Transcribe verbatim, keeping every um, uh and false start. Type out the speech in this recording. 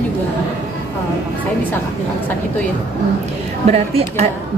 Juga uh, saya bisa ambil alasan itu ya. Hmm. Berarti ya.